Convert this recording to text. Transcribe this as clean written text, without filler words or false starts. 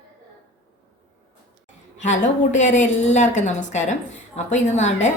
Hello കൂട്ടുകാരെ, എല്ലാവർക്കും നമസ്കാരം. അപ്പോൾ ഇന്ന് നാളുടെ